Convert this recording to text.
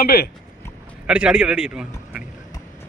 தம்பி அடிச்சு அடிக்கிற அடிக்கட்டும் அடிக்கிற.